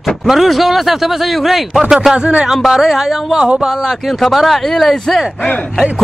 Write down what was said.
Ma Ruushka ula saftay mase Ukraine? Horta taas inay cambaaray hayaan waa hubaa, laakiin tabaraa ciilayse.